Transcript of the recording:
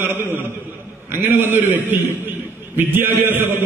മറന്നുപോകും. അങ്ങനെ വന്നൊരു വ്യക്തി വിദ്യാഭ്യാസ വകുപ്പ്.